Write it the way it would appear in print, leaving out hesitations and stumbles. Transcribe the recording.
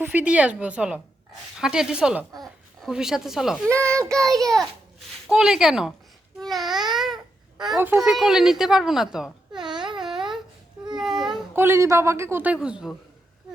ফুফি দিয়ে আসবো, চলো হাঁটি হাঁটি চলো, ফুফির সাথে চলো। কোলে কেন? ও ফুফি কোলে নিতে পারবো না তো। কোলে নি বাবাকে কোথায় খুঁজবো?